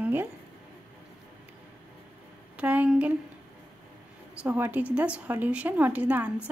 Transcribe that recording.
Triangle. So what is the solution? What is the answer?